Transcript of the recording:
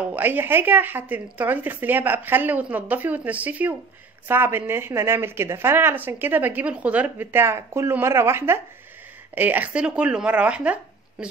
أو اي حاجة هتقعدي تغسليها بقى بخل وتنضفي وتنشفي، صعب ان إحنا نعمل كده. فأنا علشان كده بجيب الخضار بتاع كله مرة واحدة، اغسله كله مرة واحدة. مش.